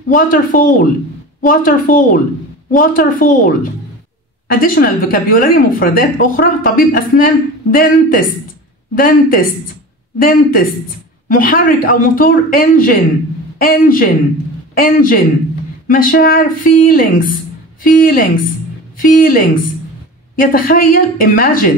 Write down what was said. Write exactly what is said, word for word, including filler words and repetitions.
Waterfall، waterfall، waterfall. Additional vocabulary، مفردات أخرى. طبيب أسنان dentist، dentist، dentist. محرك أو موتور engine، engine، engine. مشاعر feelings، feelings، feelings. يتخيل imagine.